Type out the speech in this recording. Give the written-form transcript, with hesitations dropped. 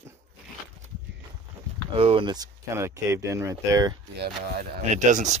Oh, and it's kind of caved in right there. Yeah, no, I And it doesn't.